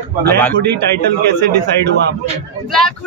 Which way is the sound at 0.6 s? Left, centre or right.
Right.